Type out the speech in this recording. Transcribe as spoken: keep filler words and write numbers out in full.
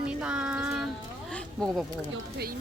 입니다. 먹어봐, 먹어봐.